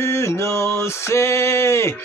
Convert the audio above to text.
のせ。